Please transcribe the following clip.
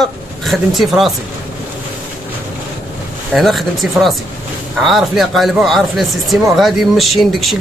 خدمتي في راسي، أنا خدمتي في راسي، عارف لي قالبه وعارف لي système، غادي مشيين داكشي.